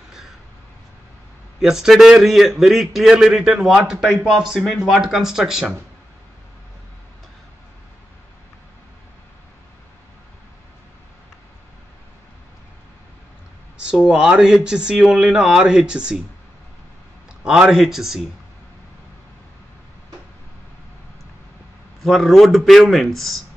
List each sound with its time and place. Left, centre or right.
1.6 s a man's voice: centre
4.6 s a man's voice: centre
4.8 s speech: centre
13.7 s speech: centre
17.4 s a man's voice: centre
22.0 s a man's voice: centre